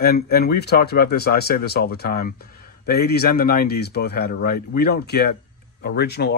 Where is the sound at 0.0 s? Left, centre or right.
Left.